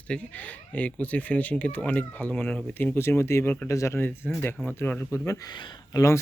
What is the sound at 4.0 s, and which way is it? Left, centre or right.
Speech, left.